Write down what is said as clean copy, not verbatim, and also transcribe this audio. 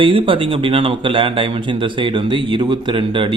இது பார்த்தீங்க அப்படின்னா நமக்கு லேண்ட் டைமென்ஷன் இந்த சைடு வந்து 22 அடி.